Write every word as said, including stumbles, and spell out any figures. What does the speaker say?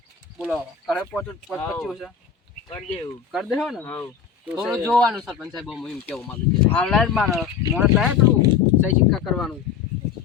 બોલો, કરે પાંચ પાંચ પચીસ ઓછા? કરી દેવું. કરી દેહો ને? હવ. તો થોડું જોવાનું સરપંચ સાહેબ, હું એમ કેવું માંગુ છું. હાલ લાય, મારે માણસ લાય, પેલું સહી સિક્કા કરવાનું.